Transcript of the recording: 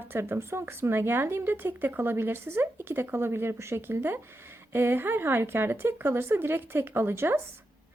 Arttırdım. Son kısmına geldiğimde tek de kalabilir sizin, iki de kalabilir bu şekilde. Her halükarda tek kalırsa direkt tek alacağız.